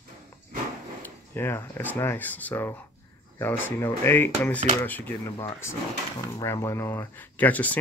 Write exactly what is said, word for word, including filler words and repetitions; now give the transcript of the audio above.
Yeah, it's nice. So Galaxy Note eight. Let me see what else you get in the box. So I'm rambling on. Got your SIM.